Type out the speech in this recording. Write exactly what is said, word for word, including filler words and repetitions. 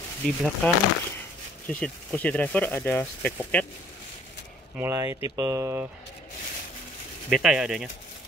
Di belakang kursi, kursi driver ada spek pocket, mulai tipe Beta ya adanya.